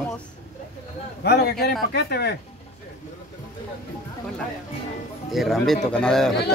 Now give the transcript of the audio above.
Claro que quieren paquete, ve. Y Rambito, que no debe faltar.